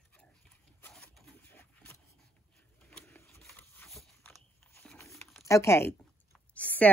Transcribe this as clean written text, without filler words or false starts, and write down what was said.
Okay, so.